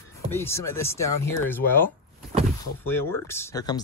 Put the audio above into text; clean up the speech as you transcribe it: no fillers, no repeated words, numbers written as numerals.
Maybe some of this down here as well. Hopefully it works. Here comes